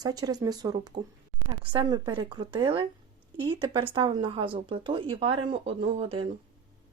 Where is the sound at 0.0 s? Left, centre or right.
Centre.